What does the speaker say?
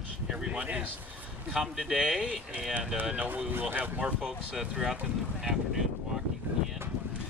Everyone who's come today, and I know we will have more folks throughout the afternoon walking in.